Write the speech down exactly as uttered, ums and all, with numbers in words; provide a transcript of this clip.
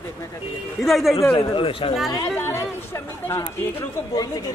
इधर इधर इधर इधर। हाँ, एक रुको बोलने।